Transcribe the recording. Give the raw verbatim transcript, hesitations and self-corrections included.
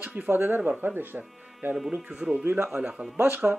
Açık ifadeler var kardeşler. Yani bunun küfür olduğuyla alakalı. Başka?